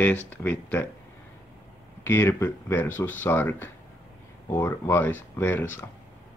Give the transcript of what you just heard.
Test with the Kirby versus Sark or vice versa.